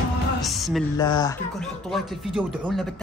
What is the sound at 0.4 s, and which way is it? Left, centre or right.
Music, centre.